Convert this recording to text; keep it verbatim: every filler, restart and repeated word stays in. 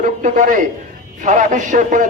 যুক্ত করে সারা বিশ্বের পরে।